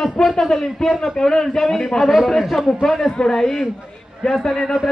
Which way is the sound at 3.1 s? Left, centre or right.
Centre.